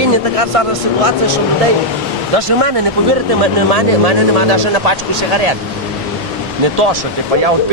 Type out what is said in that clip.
Така зараз ситуація, що людей, навіть в мене, не повірите, мене немає навіть на пачку сигарет. Не то, що, типу, я от.